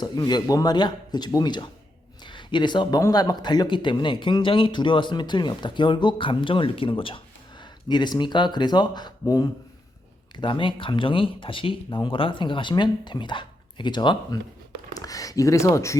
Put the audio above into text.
이게 뭔 말이야? 그렇지, 몸이죠. 이래서 뭔가 막 달렸기 때문에 굉장히 두려웠으면 틀림이 없다. 결국 감정을 느끼는 거죠. 이해됐습니까? 그래서 몸, 그 다음에 감정이 다시 나온 거라 생각하시면 됩니다. 알겠죠? 이 그래서.